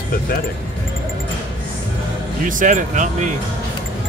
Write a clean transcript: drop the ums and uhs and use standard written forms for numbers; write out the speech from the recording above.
Pathetic. You said it, not me.